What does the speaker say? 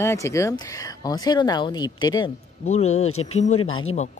지금 새로 나오는 잎들은 물을 지금 빗물을 많이 먹고.